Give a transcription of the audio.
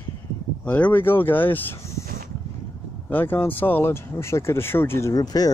Well, there we go, guys. Back on solid. I wish I could have showed you the repair.